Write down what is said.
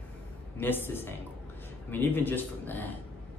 Missed this angle. I mean, even just from that.